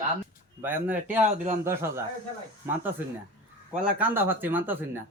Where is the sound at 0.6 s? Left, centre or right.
Centre.